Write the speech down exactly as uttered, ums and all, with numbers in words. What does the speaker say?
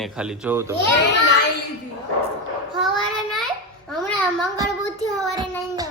ખાલી જોવો તમે. સવારે નહીં, હમણાં મંગળ બુધથી સવારે નહીં.